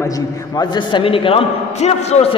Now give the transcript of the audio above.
जी। मुअज़्ज़ज़ सामीन कराम, सिर्फ ज़ोर से।